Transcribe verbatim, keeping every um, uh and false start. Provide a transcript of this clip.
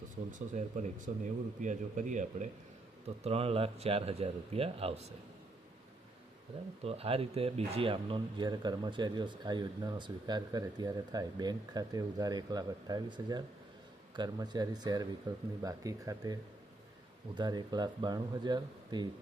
તો સોળસો શેર પર એકસો નેવું રૂપિયા જો કરીએ આપણે તો ત્રણ લાખ ચાર હજાર રૂપિયા આવશે, બરાબર? તો આ રીતે બીજી આમનોંધ જ્યારે કર્મચારીઓ આ યોજનાનો સ્વીકાર કરે ત્યારે થાય. બેંક ખાતે ઉધાર એક લાખ અઠ્ઠાવીસ હજાર, કર્મચારી શેર વિકલ્પની બાકી ખાતે ઉધાર એક લાખ બાણું હજાર, તે.